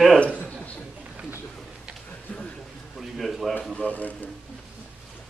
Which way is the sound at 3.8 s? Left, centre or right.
Left.